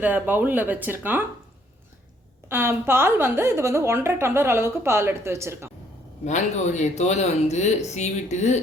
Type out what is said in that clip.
பவுலில் வச்சுருக்கான். பால் வந்து இது வந்து 1.5 டம்ளர் அளவுக்கு பால் எடுத்து வச்சுருக்கான். மேங்கோடைய தோலை வந்து சீவிட்டு.